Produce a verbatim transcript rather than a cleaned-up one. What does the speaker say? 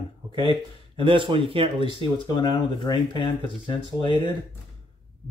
Okay, and this one you can't really see what's going on with the drain pan because it's insulated.